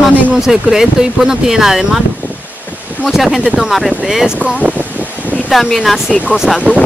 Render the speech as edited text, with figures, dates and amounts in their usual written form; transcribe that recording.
No es ningún secreto y pues no tiene nada de malo. Mucha gente toma refresco y también así cosas dulces.